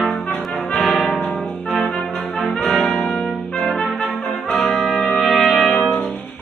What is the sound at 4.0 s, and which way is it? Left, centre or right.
Brass instrument, left.